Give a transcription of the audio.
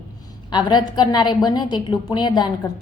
આ વ્રત કરનારે બને તેટલું પુણ્યદાન કરતા.